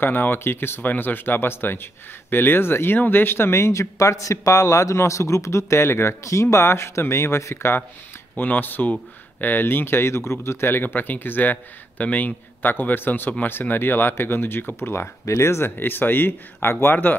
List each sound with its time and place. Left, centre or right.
0.0 s speech: left
8.4 s speech: left